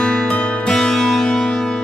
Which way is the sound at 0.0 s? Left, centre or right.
Centre.